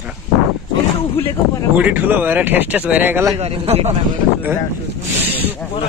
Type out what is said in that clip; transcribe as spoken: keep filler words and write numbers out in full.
भुँडी ठुलो भएर ठेस ठेस भइरहेको होला। गेटमा गएर सोद्धा सोध्नु।